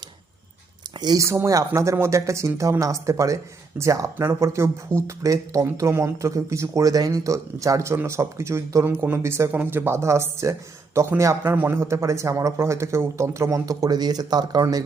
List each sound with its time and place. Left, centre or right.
0.9 s speech: right
1.5 s speech: right
9.5 s speech: right
11.4 s speech: right